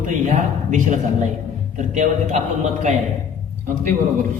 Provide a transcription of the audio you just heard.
ह्या दिशेला चालला आहे, तर त्याबाबतीत आपलं मत काय आहे? अगदी बरोबर.